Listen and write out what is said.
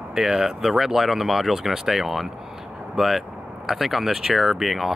The red light on the module is going to stay on, but I think on this chair being off